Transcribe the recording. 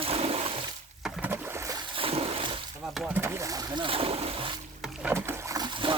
แต่ว่าบอดนี่แหละ นะ